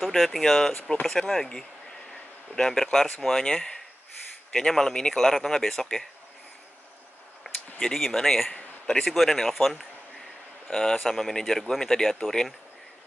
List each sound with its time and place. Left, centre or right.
0.1 s speech: centre
7.9 s speech: centre
9.5 s speech: centre
10.7 s speech: centre